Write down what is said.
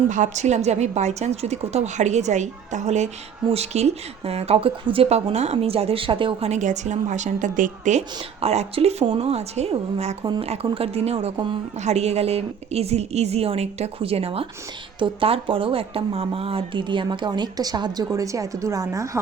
ভাবছিলাম যে আমি বাই চান্স যদি কোথাও হারিয়ে যাই তাহলে মুশকিল, কাউকে খুঁজে পাবো না। আমি যাদের সাথে ওখানে গেছিলাম ভাসানটা দেখতে, আর অ্যাকচুয়ালি ফোনও আছে, এখনকার দিনে ওরকম হারিয়ে গেলে ইজি অনেকটা খুঁজে নেওয়া। তো তারপরেও একটা মামা আর দিদি আমাকে অনেকটা সাহায্য করেছে এত দূর আনা।